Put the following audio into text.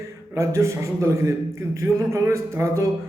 রাজ্য শাসক দলের ক্ষেত্রে। কিন্তু তৃণমূল কংগ্রেস তারা তো